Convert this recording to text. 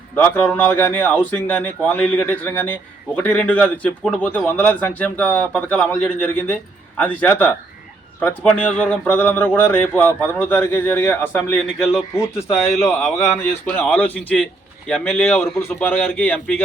డ్వాక్రా రుణాలు కానీ, హౌసింగ్ కానీ, కోనలు ఇల్లు కట్టించడం కానీ, ఒకటి రెండు కాదు చెప్పుకుంటూ పోతే వందలాది సంక్షేమ పథకాలు అమలు చేయడం జరిగింది. అందుచేత ప్రత్తిపాడు నియోజకవర్గం ప్రజలందరూ కూడా రేపు 13వ తారీఖు జరిగే అసెంబ్లీ ఎన్నికల్లో పూర్తి స్థాయిలో అవగాహన చేసుకుని ఆలోచించి ఎమ్మెల్యేగా వరుపుల సుబ్బారావు గారికి, ఎంపీగా